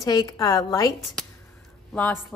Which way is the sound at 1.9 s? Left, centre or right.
Centre.